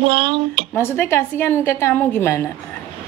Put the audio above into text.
Maksudnya kasihan ke kamu gimana?